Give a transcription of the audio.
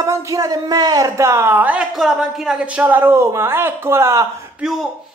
Panchina de merda! Ecco la panchina che c'ha la Roma, eccola! Più.